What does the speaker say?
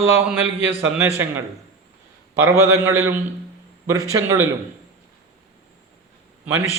അള്ളാഹു നൽകിയ സന്ദേശങ്ങൾ പർവ്വതങ്ങളിലും വൃക്ഷങ്ങളിലും മനുഷ്യ.